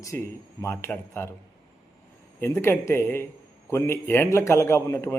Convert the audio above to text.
మాట్లాడతారు. ఎందుకంటే కొన్ని ఏండ్ల కలగా ఉన్నటువంటి.